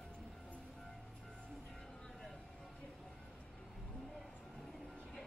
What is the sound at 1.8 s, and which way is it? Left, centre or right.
Vehicle, centre.